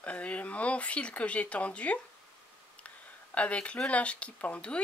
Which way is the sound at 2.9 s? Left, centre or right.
Left.